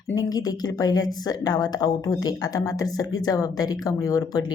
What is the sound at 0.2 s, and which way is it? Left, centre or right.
Speech, centre.